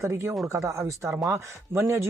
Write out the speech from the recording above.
તરીકે ઓળખાતા આ વિસ્તારમાં વન્યજીવ.